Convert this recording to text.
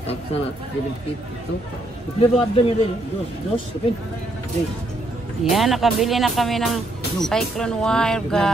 Sana, ito. Pero adto niyo din. Dos, dos, kapin. Tres. Yan, nakabili na kami ng cyclone wire, guys.